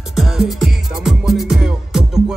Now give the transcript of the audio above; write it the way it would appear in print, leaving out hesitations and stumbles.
Ey, estamos en molineo con tu cuerpo.